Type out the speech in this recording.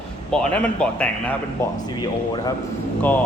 เบาะนั้นมันเบาะแต่งนะครับเป็นเบาะ CVO นะครับ ก็